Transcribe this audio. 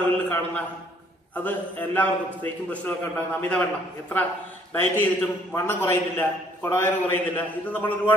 കാണുന്ന അത് എല്ലാവർക്കും സ്ത്രീക്കും പുരുഷനുമൊക്കെ ഉണ്ടാകുന്ന അമിതവണ്ണം, എത്ര ഡയറ്റ് ചെയ്തിട്ടും വണ്ണം കുറയുന്നില്ല, കുടവയറ് കുറയുന്നില്ല. ഇത് നമ്മൾ ഒരുപാട്.